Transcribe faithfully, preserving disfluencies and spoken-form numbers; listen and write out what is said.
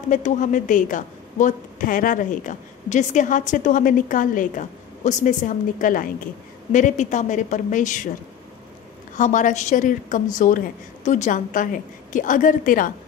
में तू हमें देगा वो ठहरा रहेगा, जिसके हाथ से तू हमें निकाल लेगा उसमें से हम निकल आएंगे। मेरे पिता, मेरे परमेश्वर, हमारा शरीर कमज़ोर है, तू जानता है कि अगर तेरा।